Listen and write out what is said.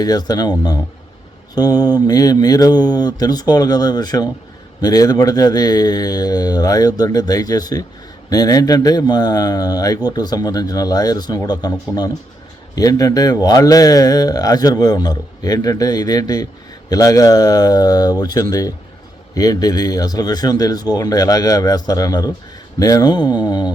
చేస్తూనే ఉన్నాను. సో మీరు తెలుసుకోవాలి కదా విషయం. మీరు ఏది పడితే అది రాయొద్దండి దయచేసి. నేనేంటంటే మా హైకోర్టుకు సంబంధించిన లాయర్స్ని కూడా కనుక్కున్నాను. ఏంటంటే వాళ్ళే ఆశ్చర్యపోయి ఉన్నారు. ఏంటంటే ఇదేంటి ఇలాగా వచ్చింది, ఏంటిది అసలు విషయం తెలుసుకోకుండా ఎలాగా వేస్తారన్నారు. నేను.